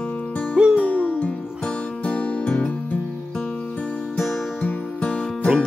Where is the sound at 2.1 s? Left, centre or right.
Left.